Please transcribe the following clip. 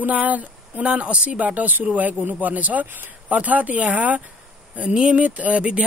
1979बाट सुरु भएको हुनुपर्नेछ। अर्थात् यहाँ नियमित विद्यार्थी।